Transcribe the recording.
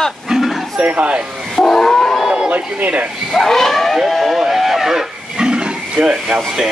Say hi. No, like you mean it. Good boy. Now burp. Good. Now stand.